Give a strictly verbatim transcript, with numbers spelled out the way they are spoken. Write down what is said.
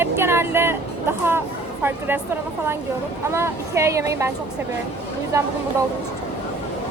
Hep genelde daha farklı restorana falan gidiyorum. Ama Ikea yemeği ben çok seviyorum. Bu yüzden bugün burada olduğum için çok mutluyum.